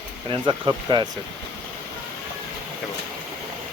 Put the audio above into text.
आणि यांचा खप काय असेल. हे बघा.